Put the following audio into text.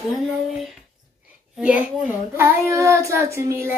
You know me. Yeah. How you gonna talk to me like?